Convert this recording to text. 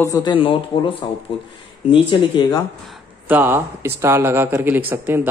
होते हैं, north pole और साउथ पोल। नीचे लिखिएगा the star लगा करके लिख सकते हैं।